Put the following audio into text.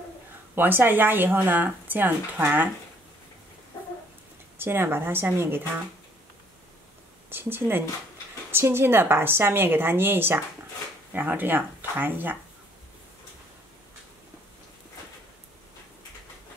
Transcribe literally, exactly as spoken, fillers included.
往下压以后呢，这样团，尽量把它下面给它轻轻的、轻轻的把下面给它捏一下，然后这样团一下。